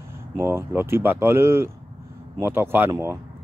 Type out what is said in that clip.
မ့ၢ်လီၤထံဘၣ်တီလၢ မီတီခွါန့ၣ်မး.